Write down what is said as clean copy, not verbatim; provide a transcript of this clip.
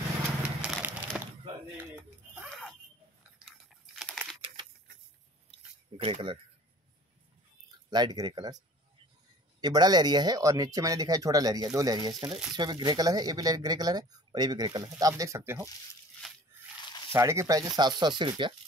Grey colour, light grey colour, ये बड़ा लहरिया है और नीचे मैंने दिखाया छोटा लहरिया, दो लहरिया इसके अंदर। इसमें भी ग्रे कलर है, ये भी light grey colour है और ये भी ग्रे कलर है। तो आप देख सकते हो साड़ी की प्राइस है 780 रुपया।